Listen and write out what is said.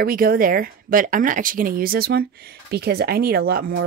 There we go there. But I'm not actually going to use this one because I need a lot more.